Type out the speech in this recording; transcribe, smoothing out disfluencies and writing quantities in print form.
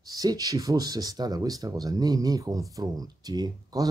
Se ci fosse stata questa cosa nei miei confronti, cosa